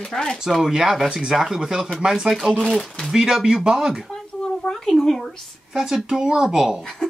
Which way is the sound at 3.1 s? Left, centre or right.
Centre.